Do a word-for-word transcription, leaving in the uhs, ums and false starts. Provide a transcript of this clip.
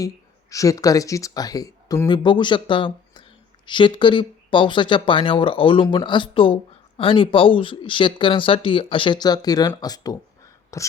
शेतकऱ्याचीच आहे. तुम्ही बघू शकता, शेतकरी पावसाच्या पाण्यावर अवलंबून असतो आणि पाऊस शेतकऱ्यांसाठी आशेचा किरण असतो. तर.